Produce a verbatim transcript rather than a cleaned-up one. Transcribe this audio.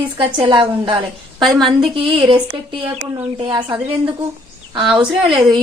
తీసుకొచ్చేలాగా ఉండాలి. పది మందికి రెస్పెక్ట్ ఇవ్వకుండా ఉంటే ఆ చదువు ఎందుకు? ఆ అవసరం లేదు.